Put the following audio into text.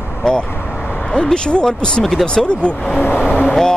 Ó. Olha um bicho voando por cima aqui, deve ser urubu. Ó.